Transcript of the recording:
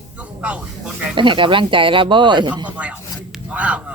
ไปให้กำลังใจเราบ่